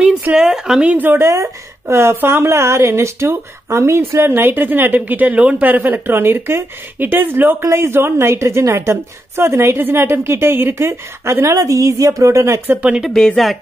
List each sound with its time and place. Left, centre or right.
0.3 s speech: centre
0.8 s a woman's voice: right
1.2 s a woman's voice: right
7.6 s a woman's voice: right
11.5 s a woman's voice: right
13.1 s speech: centre